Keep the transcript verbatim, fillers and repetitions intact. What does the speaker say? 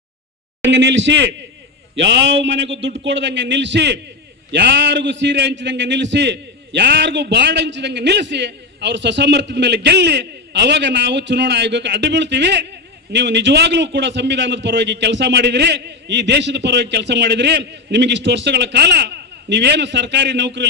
ನಿಲ್ಲಿಸಿ, ಯಾವ ಮನೆಗೂ ದುಡ್ಡು ಕೊಡ್ದಂಗೆ ನಿಲ್ಲಿಸಿ, ಯಾರಿಗೂ ಸೀರೆ ಹಂಚಿದಂಗೆ ನಿಲ್ಲಿಸಿ, ಯಾರಿಗೂ ಬಾರ್ಡ್ ಹಂಚಿದಂಗೆ ನಿಲ್ಲಿಸಿ, ಅವ್ರ ಸ್ವಸಾಮರ್ಥ್ಯದ ಮೇಲೆ ಗೆಲ್ಲಿ. ಅವಾಗ ನಾವು ಚುನಾವಣಾ ಆಯೋಗಕ್ಕೆ ಅಡ್ಡ ಬೀಳ್ತೀವಿ. ನೀವು ನಿಜವಾಗ್ಲೂ ಕೂಡ ಸಂವಿಧಾನದ ಪರವಾಗಿ ಕೆಲಸ ಮಾಡಿದ್ರಿ, ಈ ದೇಶದ ಪರವಾಗಿ ಕೆಲಸ ಮಾಡಿದ್ರಿ. ನಿಮಗೆ ಇಷ್ಟು ವರ್ಷಗಳ ಕಾಲ ನೀವೇನು ಸರ್ಕಾರಿ ನೌಕರಿ.